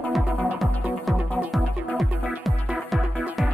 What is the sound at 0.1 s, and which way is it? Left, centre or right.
Music, centre.